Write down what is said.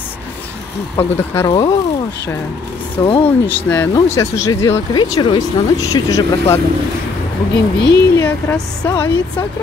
Погода хорошая, солнечная. Но сейчас уже дело к вечеру, и все равно чуть-чуть уже прохладно. Бугенвиллия, красавица,